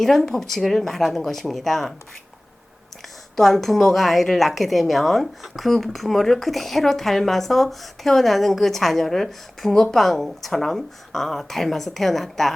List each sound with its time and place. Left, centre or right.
0.0 s a woman's voice: centre
3.3 s a woman's voice: centre